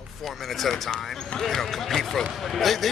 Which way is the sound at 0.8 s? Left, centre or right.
Centre.